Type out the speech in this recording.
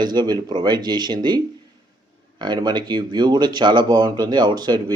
వీళ్ళు ప్రొవైడ్ చేసింది. అండ్ మనకి వ్యూ కూడా చాలా బాగుంటుంది. Out side.